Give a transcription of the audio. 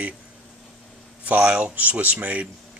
File, Swiss made.